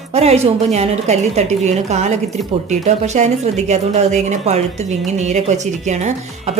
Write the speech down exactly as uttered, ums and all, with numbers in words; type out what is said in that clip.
ഒരാഴ്ച മുമ്പ് ഞാനൊരു കല്ലിൽ തട്ടി വീണ് കാലൊക്കെ ഇത്തിരി പൊട്ടിയിട്ടോ. പക്ഷേ അതിനെ ശ്രദ്ധിക്കാത്തതുകൊണ്ട് അത് ഇങ്ങനെ പഴുത്ത് വിങ്ങി നീരൊക്കെ വെച്ചിരിക്കുകയാണ്. അപ്പോൾ.